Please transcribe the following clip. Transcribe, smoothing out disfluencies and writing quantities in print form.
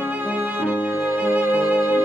(no speech)